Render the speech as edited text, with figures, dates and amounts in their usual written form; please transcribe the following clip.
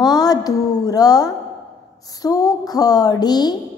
મધુર સુખડી.